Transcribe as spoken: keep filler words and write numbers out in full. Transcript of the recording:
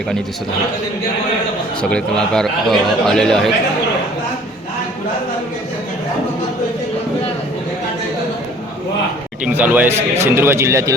ठिकाणी दिसत आहे. सगळे कलाकार अ, आलेले आहेत. मीटिंग चालू आहे सिंधुदुर्ग जिल्ह्यातील.